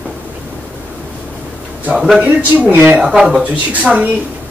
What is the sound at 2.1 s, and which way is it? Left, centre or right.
Speech, right.